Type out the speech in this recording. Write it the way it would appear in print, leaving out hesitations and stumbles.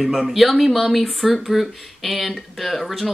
Mummy. Yummy Mummy, Fruit Brute, and the original